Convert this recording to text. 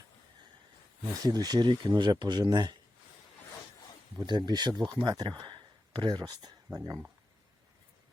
На слідуючий рік він вже пожене. Буде більше 2 метрів прирост на ньому.